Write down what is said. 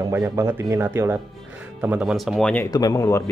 Banyak banget diminati oleh teman-teman semuanya. Itu memang luar